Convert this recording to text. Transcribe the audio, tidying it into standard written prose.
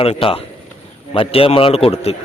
കേട്ടാ. മറ്റേ നമ്മളാണ്ട് കൊടുത്ത്.